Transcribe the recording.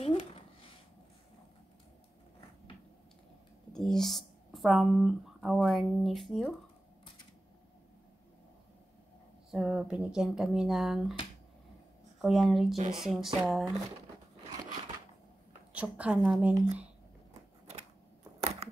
It is from our nephew. So, binigyan kami ng Korean red ginseng sa chokha namin.